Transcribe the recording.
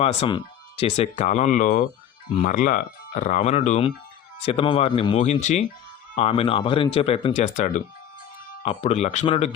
వాసం చేసే కాలంలో మరల రావణుడు సీతమ్మవారిని మోహించి ఆమెను అపహరించే ప్రయత్నం చేస్తాడు. అప్పుడు లక్ష్మణుడు.